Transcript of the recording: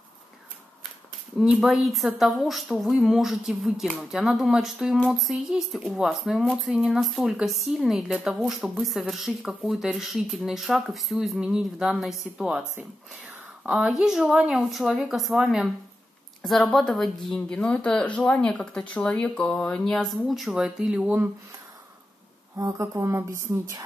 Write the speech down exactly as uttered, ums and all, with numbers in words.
Не боится того, что вы можете выкинуть. Она думает, что эмоции есть у вас, но эмоции не настолько сильные для того, чтобы совершить какой-то решительный шаг и все изменить в данной ситуации. А есть желание у человека с вами зарабатывать деньги, но это желание как-то человек не озвучивает, или он, как вам объяснить,